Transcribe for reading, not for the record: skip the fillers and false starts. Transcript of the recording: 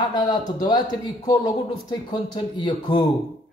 Dhahdaa 71 lagu dhuftay 51.